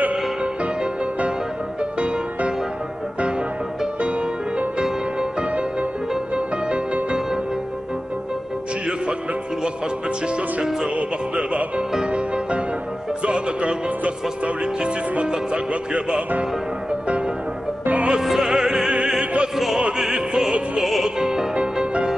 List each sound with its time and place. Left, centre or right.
0.1 s music: right
1.8 s music: right
5.5 s music: right
10.2 s music: centre
11.0 s music: right
17.8 s music: right
18.2 s music: centre
19.5 s opera: centre
20.0 s music: centre